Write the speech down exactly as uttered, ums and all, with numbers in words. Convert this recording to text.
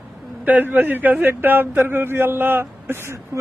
দেশবাসীর কাছে একটা আবদার করছি আল্লাহ।